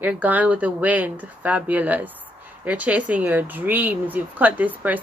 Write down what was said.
You're gone with the wind. Fabulous. You're chasing your dreams. You've cut this person.